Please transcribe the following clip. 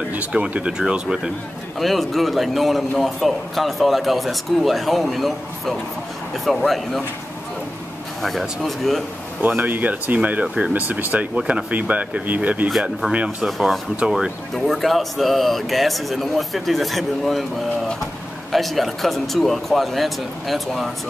Just going through the drills with him. I mean, it was good, like knowing him, I kind of felt like I was at school, at home, you know. It felt right, you know. So I got you. It was good. Well, I know you got a teammate up here at Mississippi State. What kind of feedback have you gotten from him so far, from Torrey? The workouts, the gases, and the 150s that they've been running. But I actually got a cousin too, Quadry Antoine. So.